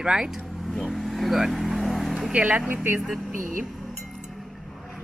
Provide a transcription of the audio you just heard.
Right? No. Good. Okay, let me taste the tea.